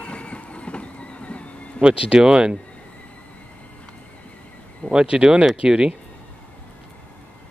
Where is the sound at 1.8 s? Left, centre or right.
Right.